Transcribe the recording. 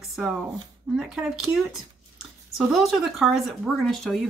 So, isn't that kind of cute? So those are the cards that we're going to show you.